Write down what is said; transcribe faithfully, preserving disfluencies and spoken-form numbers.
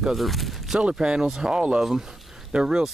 Because the solar panels, all of them, they're real